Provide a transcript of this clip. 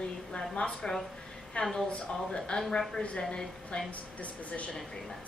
Ladd Mossgrove handles all the unrepresented claims disposition agreements.